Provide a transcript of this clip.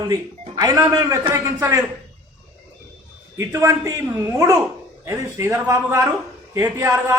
ఉంది. అయినా మేము వ్యతిరేకించలేదు. ఇటువంటి మూడు, ఏది శ్రీధర్ బాబు గారు, కేటీఆర్ గారు.